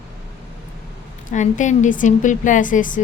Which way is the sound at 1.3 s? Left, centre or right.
Left.